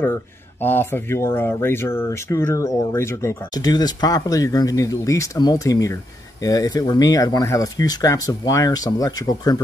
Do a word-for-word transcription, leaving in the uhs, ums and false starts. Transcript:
Off of your uh, Razor scooter or Razor go-kart. To do this properly, you're going to need at least a multimeter. Uh, if it were me, I'd want to have a few scraps of wire, some electrical crimper.